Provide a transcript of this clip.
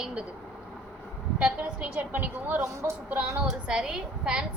50. டக்குன்னு ஸ்க்ரீன்ஷாட் பண்ணிக்கோங்க. ரொம்ப சூப்பரான ஒரு saree, fancy.